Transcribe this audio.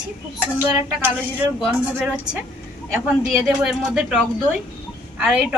খুব সুন্দর একটা কালো জিরের গন্ধ বেরোচ্ছে। এখন দিয়ে দেবো এর মধ্যে টক দই। আর এই